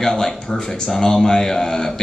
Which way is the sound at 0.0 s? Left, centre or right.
Centre.